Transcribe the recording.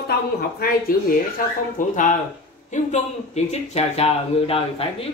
Tông học hai chữ nghĩa sao không phượng thờ. Hiếu trung chuyện xích sờ sờ người đời phải biết.